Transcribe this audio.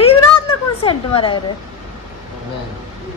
रात में कौन सेंट मारा है रे?